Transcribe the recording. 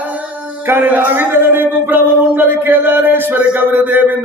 కానీ నా మీద నీకు భ్రమ ఉన్నది కేదారేశ్వరి గౌరీదేవి.